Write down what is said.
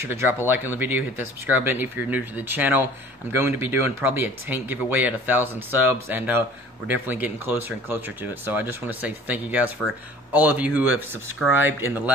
Sure to drop a like on the video, hit that subscribe button if you're new to the channel. I'm going to be doing probably a tank giveaway at 1,000 subs, and we're definitely getting closer and closer to it. So I just want to say thank you guys for all of you who have subscribed in the